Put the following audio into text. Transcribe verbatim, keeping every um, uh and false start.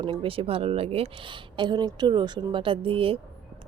অনেক বেশি ভালো লাগে। এখন একটু রসুন বাটা দিয়ে।